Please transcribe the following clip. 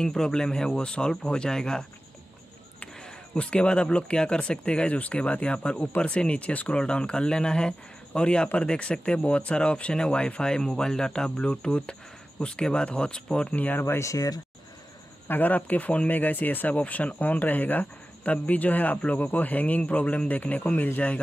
Problem है वो solve हो जाएगा। उसके बाद आप लोग क्या कर सकते हैं गाइज, उसके बाद यहाँ पर ऊपर से नीचे स्क्रॉल डाउन कर लेना है और यहाँ पर देख सकते हैं बहुत सारा ऑप्शन है, wifi, mobile data, Bluetooth, उसके बाद hotspot, near by share. अगर आपके फ़ोन में गाइस ये सब ऑप्शन ऑन रहेगा तब भी जो है आप लोगों को हैंगिंग प्रॉब्लम देखने को मिल जाएगा।